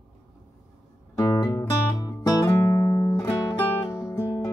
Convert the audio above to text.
(no speech)